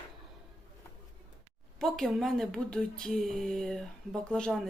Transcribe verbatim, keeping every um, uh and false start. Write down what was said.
Поки в мене будуть баклажани.